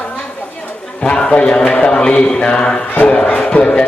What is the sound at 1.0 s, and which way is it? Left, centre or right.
Speech, left.